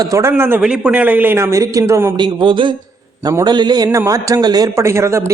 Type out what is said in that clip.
தொடர்ந்து அந்த விழிப்பு நிலையிலே நாம் இருக்கின்றோம் அப்படிங்கும் போது நம் உடலிலே என்ன மாற்றங்கள் ஏற்படுகிறது?